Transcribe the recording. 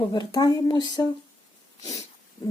Повертаємося.